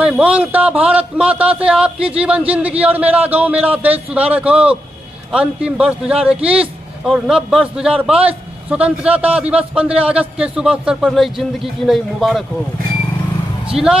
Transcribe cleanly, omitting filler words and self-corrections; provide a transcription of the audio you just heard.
मैं मांगता भारत माता से आपकी जीवन जिंदगी और मेरा गांव मेरा देश सुधारक हो। अंतिम वर्ष 2021 और नव वर्ष 2022 स्वतंत्रता दिवस 15 अगस्त के शुभ अवसर पर नई जिंदगी की नई मुबारक हो। जिला।